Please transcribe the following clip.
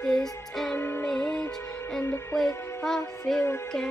This damage and the way I feel.